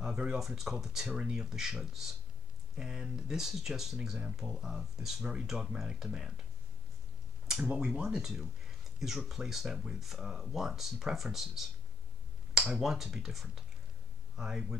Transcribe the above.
Very often it's called the tyranny of the shoulds. And this is just an example of this very dogmatic demand. And what we want to do is replace that with wants and preferences. I want to be different. I would